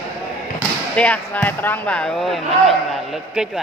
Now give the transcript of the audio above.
ផ្ទះខ្សែត្រង់បាទអូយមិញបាទលើកគិចបាទ។